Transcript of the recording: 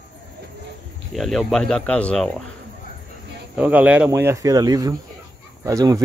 E ali é o bairro da Casal, ó. Então, galera, amanhã é feira livre. Fazer um vídeo.